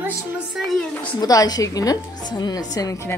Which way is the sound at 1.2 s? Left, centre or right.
Left.